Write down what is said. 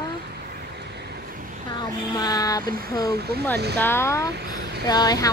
Hồng bình thường của mình có rồi hồng.